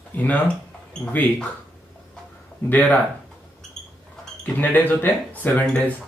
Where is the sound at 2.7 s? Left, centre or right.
Left.